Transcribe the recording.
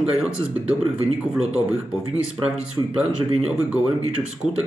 Osiągający zbyt dobrych wyników lotowych powinni sprawdzić swój plan żywieniowy gołębi, czy wskutek